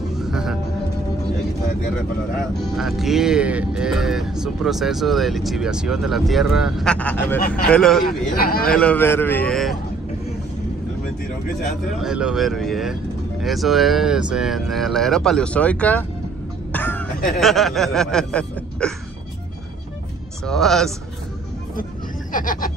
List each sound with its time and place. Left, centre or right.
0.2 s music: centre
2.6 s speech: centre
8.4 s speech: left
8.6 s speech: centre
12.0 s speech: centre
16.7 s throat clearing: centre
17.4 s speech: centre
20.4 s speech: centre
22.3 s speech: left